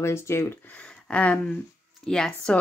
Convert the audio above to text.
Jude. Yeah, so